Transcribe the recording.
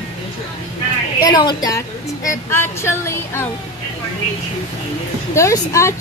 And all that. And actually, there's actually.